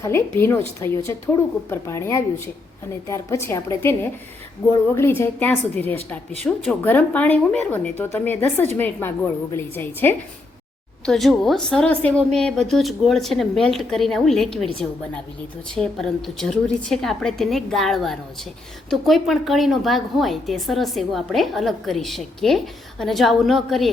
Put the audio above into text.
ખાલી ભીનો જ થયો છે, થોડુંક ઉપર પાણી આવ્યું છે. અને ત્યાર પછી આપણે તેને ગોળ ઓગળી જાય ત્યાં સુધી રેસ્ટ આપીશું. જો ગરમ પાણી ઉમેરો ને તો તમે 10 જ મિનિટમાં ગોળ ઓગળી જાય છે. તો જુઓ, સરસ એવો મેં બધું જ ગોળ છે ને મેલ્ટ કરીને આવું લિક્વિડ જેવું બનાવી લીધું છે. પરંતુ જરૂરી છે કે આપણે તેને ગાળવાનો છે. તો કોઈ પણ કણીનો ભાગ હોય તે સરસ એવો આપણે અલગ કરી શકીએ અને જો આવું ન કરીએ.